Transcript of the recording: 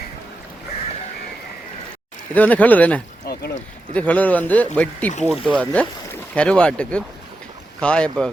இது வந்து கெளுரு என்ன? இது கெளுரு வந்து வெட்டி போட்டு வந்து கருவாட்டுக்கு காய.